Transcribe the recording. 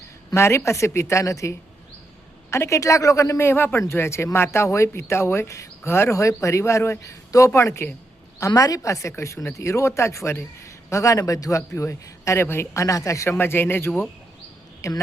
મારી પાસે પિતા નથી. અને કેટલાક લોકોને મેં એવા પણ જોયા છે, માતા હોય, પિતા હોય, ઘર હોય, પરિવાર હોય, તો પણ કે અમારી પાસે કશું નથી, રોતા જ ફરે. ભગવાને બધું આપ્યું હોય. અરે ભાઈ, અનાથ આશ્રમમાં જઈને જુઓ એમના.